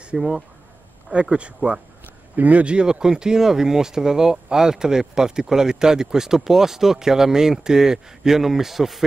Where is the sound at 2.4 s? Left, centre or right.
Right.